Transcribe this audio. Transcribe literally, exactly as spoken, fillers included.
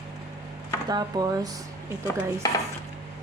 Tapos, ito guys.